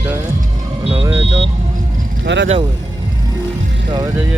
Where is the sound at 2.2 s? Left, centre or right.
Right.